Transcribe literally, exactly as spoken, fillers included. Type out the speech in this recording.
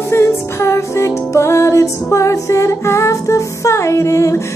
Nothing's perfect, but it's worth it after fighting.